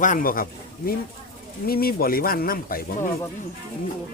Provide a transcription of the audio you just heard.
วารบ่ครับ มีบริวารนำไปบ่ บ่ มี บ่มี